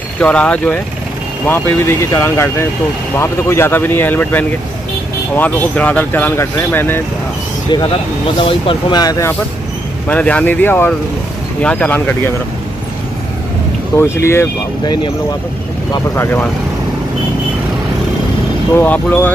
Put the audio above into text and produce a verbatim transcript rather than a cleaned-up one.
चौराहा जो है वहाँ पे भी देखिए चालान काट रहे हैं, तो वहाँ पे तो कोई जाता भी नहीं है हेलमेट पहन के, और वहाँ पे खूब धड़ाधड़ चालान काट रहे हैं। मैंने देखा था, मतलब अभी परसों मैं आया था यहाँ पर, मैंने ध्यान नहीं दिया और यहाँ चालान कट गया मेरा, तो इसलिए गए नहीं हम लोग वापस वापस आ गए वहाँ से। तो आप लोग।